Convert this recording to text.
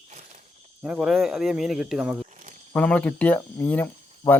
ഇങ്ങനെ കുറേ അധികം മീൻ കിട്ടി നമുക്ക്. അപ്പോൾ നമ്മൾ കിട്ടിയ മീനും വല.